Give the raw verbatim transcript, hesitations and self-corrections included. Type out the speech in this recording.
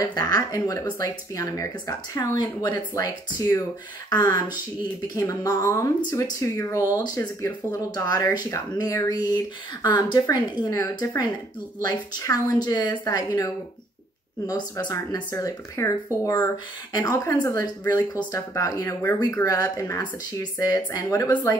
Of that and what it was like to be on America's Got Talent, what it's like to, um, she became a mom to a two-year-old. She has a beautiful little daughter. She got married, um, different, you know, different life challenges that, you know, most of us aren't necessarily prepared for, and all kinds of really cool stuff about, you know, where we grew up in Massachusetts and what it was like.